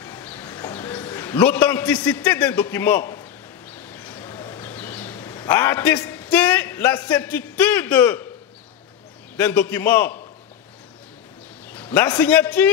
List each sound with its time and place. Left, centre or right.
0.0 s a man's voice: centre
3.7 s a sound: centre
9.4 s a man's voice: centre
11.7 s a man's voice: centre